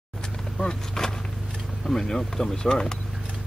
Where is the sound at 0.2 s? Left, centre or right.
Centre.